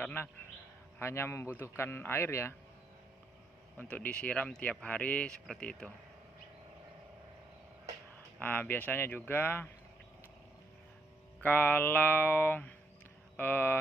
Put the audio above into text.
Karena hanya membutuhkan air ya untuk disiram tiap hari seperti itu. Nah, biasanya juga kalau